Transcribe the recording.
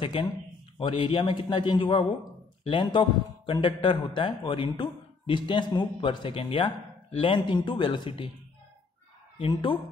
Second, और area में कितना चेंज हुआ वो length of conductor होता है और into distance move per second या length into velocity into.